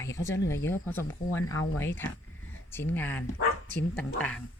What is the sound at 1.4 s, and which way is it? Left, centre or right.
Speech, left.